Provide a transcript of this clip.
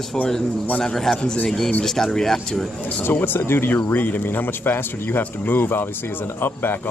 For it, and whenever it happens in a game, you just got to react to it. So what's that do to your read? I mean, how much faster do you have to move, obviously, as an up back?